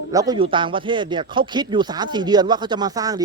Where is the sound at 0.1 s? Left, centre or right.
Centre.